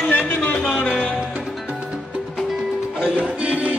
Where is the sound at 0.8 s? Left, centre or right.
Centre.